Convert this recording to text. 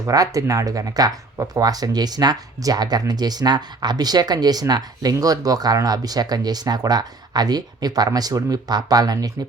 శివరాత్రి నాడు గనక ఉపవాసం చేసినా, జాగరణ చేసినా, అభిషేకం చేసినా, లింగోద్భవకాలంలో అభిషేకం చేసినా కూడా అది మీ పరమశివుడు మీ పాపాలన్నింటినీ.